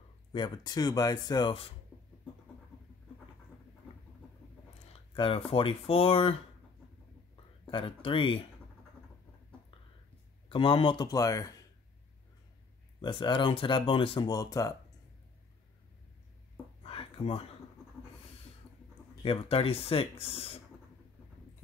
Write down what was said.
We have a 2 by itself. Got a 44. Got a 3. Come on, multiplier. Let's add on to that bonus symbol up top. All right, come on. We have a 36.